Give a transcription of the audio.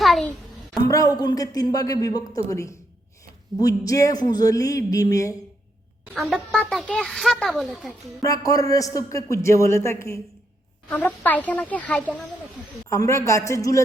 পারি। আমরা উকুনকে তিন ভাগে বিভক্ত করি: বুজ্জে, ফুজলি, ডিমে। আমরা পাতাকে হাতা বলে থাকি। আমরা খড়ের স্তূপকে কুজ্জে বলে থাকি। আমরা পায়খানাকে হাইখানা বলে থাকি। আমরা গাছে ঝুলে।